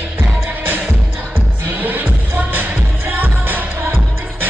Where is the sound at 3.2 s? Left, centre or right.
Right.